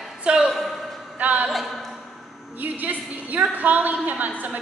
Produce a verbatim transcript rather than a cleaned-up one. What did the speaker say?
So, um, you just, you're calling him on some of